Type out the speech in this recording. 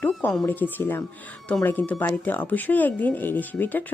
কম রেখেছিলাম। তোমরা কিন্তু বাড়িতে অবশ্যই একদিন এই রেসিপিটা।